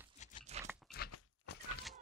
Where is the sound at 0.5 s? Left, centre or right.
Right.